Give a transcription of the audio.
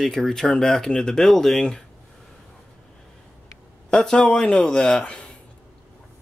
You can return back into the building. That's how I know that.